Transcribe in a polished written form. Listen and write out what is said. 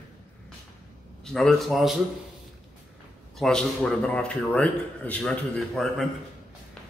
There's another closet. Closet would have been off to your right as you enter the apartment.